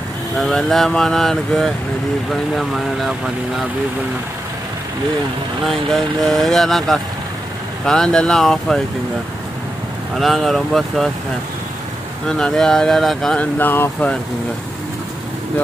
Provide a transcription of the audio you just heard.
இந்த வெள்ளமானா இருக்குது. இந்த பெஞ்ச மழையில் பார்த்தீங்கன்னா பீப்புள்லாம். ஆனால் இங்கே இந்த ஏரியாலாம் கரண்டெல்லாம் ஆஃப் ஆகிடுச்சுங்க. அதாங்க ரொம்ப சோசை. இன்னும் நிறையா ஏரியாவில் கரண்ட்லாம் ஆஃப் ஆகிருக்குங்க.